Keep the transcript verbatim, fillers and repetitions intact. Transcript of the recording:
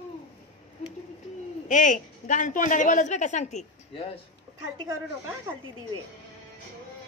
ए गाणं तोंडाने बोलच बे का सांगते. यश. खालती करू नका, खालती दिवे.